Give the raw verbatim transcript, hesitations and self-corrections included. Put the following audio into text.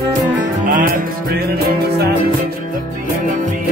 I've been stranded on this island since you left me in the